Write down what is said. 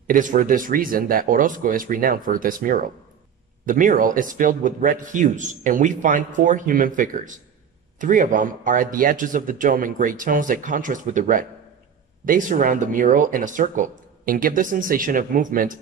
It is for this reason that Orozco is renowned for this mural. The mural is filled with red hues, and we find four human figures. Three of them are at the edges of the dome in gray tones that contrast with the red. They surround the mural in a circle and give the sensation of movement.